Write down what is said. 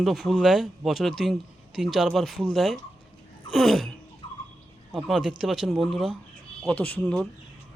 ফুল দেয়, বছরে তিন চারবার ফুল দেয়। আপনারা দেখতে পাচ্ছেন বন্ধুরা কত সুন্দর।